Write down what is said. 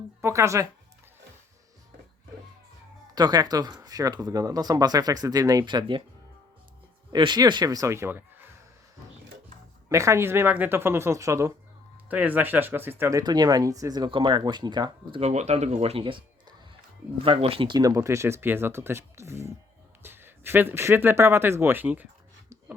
Pokażę trochę, jak to w środku wygląda. No są basrefleksy tylne i przednie. Już się wysłowić nie mogę. Mechanizmy magnetofonów są z przodu. To jest zasilacz z tej strony, tu nie ma nic, jest tylko komora głośnika. Tam tylko głośnik jest. Dwa głośniki, no bo tu jeszcze jest piezo, to też w świetle prawa to jest głośnik.